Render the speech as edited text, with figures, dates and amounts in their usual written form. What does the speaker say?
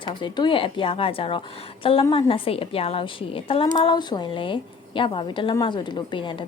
60သူ့ရဲ့အပြားကကြတော့တလက်မ2စိတ်အပြားလောက်ရှိတယ်တလက်မလောက်ဆိုရင်လည်းရပါပြီ။တလက်မဆိုဒီလိုပေတံတ